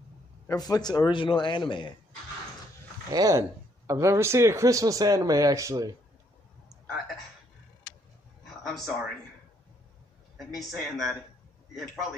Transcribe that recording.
Netflix original anime. And I've never seen a Christmas anime, actually. I'm sorry. Me saying that, it probably